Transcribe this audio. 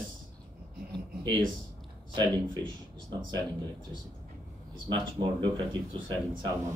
Is selling fish, it's not selling electricity. It's much more lucrative to selling salmon.